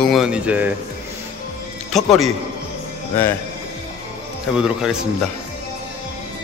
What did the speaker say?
운동은 이제 턱걸이, 네, 해보도록 하겠습니다.